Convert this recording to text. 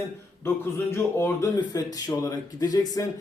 9. Ordu müfettişi olarak gideceksin.